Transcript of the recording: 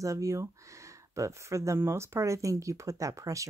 of you. But for the most part, I think you put that pressure.